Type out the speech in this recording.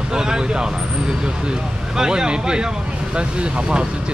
时候的味道啦，那个就是口味没变，但是好不好吃见。